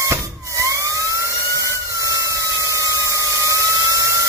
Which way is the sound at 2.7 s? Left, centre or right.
Right.